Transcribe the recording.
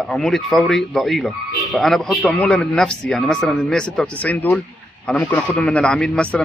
عمولة فوري ضئيلة، فأنا بحط عمولة من نفسي. يعني مثلا ال 196 دول أنا ممكن اخدهم من العميل مثلا.